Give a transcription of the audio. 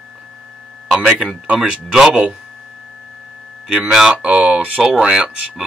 I'm making almost double the amount of solar amps that